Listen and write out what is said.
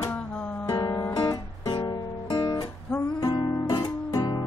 (no speech)